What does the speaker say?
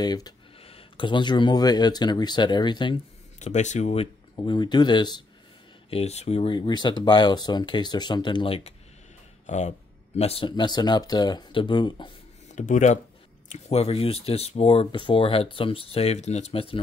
Saved, because once you remove it, it's going to reset everything. So basically, when we do this, is we reset the BIOS, so in case there's something like messing up the boot up. Whoever used this board before had some saved and it's messing.